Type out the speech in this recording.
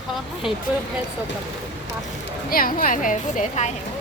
ขอให้ปื้มเพชรสมกับ อย่างหัวแท้ผู้ใดทายเห็น